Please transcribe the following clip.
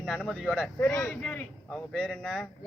அனுமதியோட. சரி. அவங்க பேர் என்ன?